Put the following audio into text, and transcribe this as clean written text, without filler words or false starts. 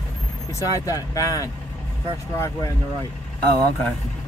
Beside that van, first driveway on the right. Oh, okay.